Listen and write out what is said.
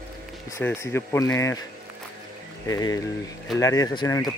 Y se decidió poner el área de estacionamiento.